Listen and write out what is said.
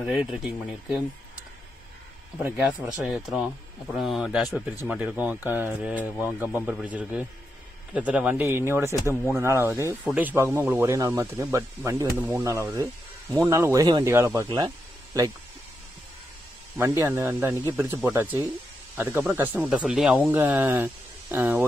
Radiator clean பண்ணியிருக்கு. அப்புறம் case ஃப்ரெஷ்ஷாக ஏற்றுறோம். அப்புறம் டேஷ்போர்ட் பிரித்து மாட்டியிருக்கோம். பம்பர் பிரிச்சிருக்கு. கிட்டத்தட்ட வண்டி இன்னையோட சேர்த்து 3 நாள் ஆகுது. ஃபுட்டேஜ் பார்க்கும்போது உங்களுக்கு ஒரே நாள் மாதிரி தெரியும். பட் வண்டி வந்து 3 நாள் ஆகுது. 3 நாள் ஒரே வண்டி வேலை பார்க்கல. லைக் வண்டி அந்த அன்றைக்கி பிரித்து போட்டாச்சு. அதுக்கப்புறம் கஸ்டமர்கிட்ட சொல்லி அவங்க.